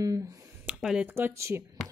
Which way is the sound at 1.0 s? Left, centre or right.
Right.